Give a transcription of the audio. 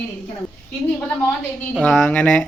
ഇരിക്കണം. ഇന്ന് ഇവളുടെ മോൻ അങ്ങനെ.